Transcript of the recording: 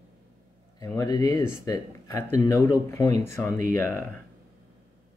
And what it is that at the nodal points on the